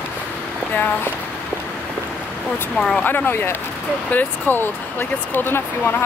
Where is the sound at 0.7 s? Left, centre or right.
Left.